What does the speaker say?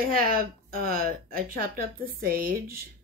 I chopped up the sage.